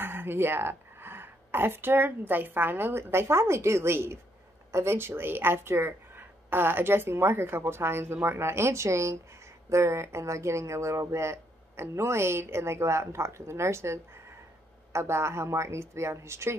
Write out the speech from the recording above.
Yeah. After they finally do leave, eventually, after addressing Mark a couple times and Mark not answering, they're getting a little bit annoyed, and they go out and talk to the nurses about how Mark needs to be on his treatment.